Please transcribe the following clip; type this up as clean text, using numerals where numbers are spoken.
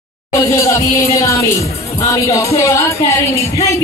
Soldiers of the Indian Army. Army Dog Tora carrying the thank